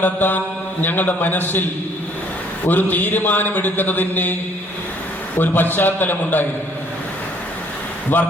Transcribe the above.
നടത്താൻ ഞങ്ങളുടെ മനസ്സിൽ ഒരു തീരുമാനമെടുക്കുന്നതിന് ഒരു പശ്ചാത്തലമുണ്ടായിരുന്നു.